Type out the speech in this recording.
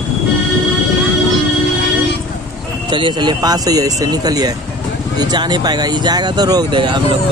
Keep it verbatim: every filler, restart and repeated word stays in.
चलिए चलिए पास होइए, इससे निकलिए, ये जा नहीं पाएगा, ये जाएगा तो रोक देगा हम लोग को।